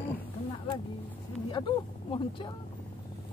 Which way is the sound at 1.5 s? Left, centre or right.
Centre.